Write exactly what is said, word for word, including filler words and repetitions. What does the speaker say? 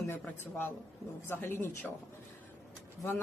Не працювало, ну, взагалі нічого. Вона